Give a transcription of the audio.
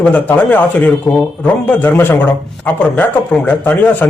வந்த தலைமை ஆசிரியருக்கும் ரொம்ப தர்ம சங்கடம். அப்புறம் மேக்கப் ரூம்ல தனியா.